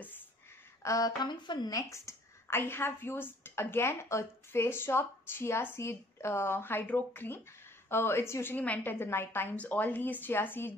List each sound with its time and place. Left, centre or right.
0.8 s speech: left
1.2 s a woman's voice: left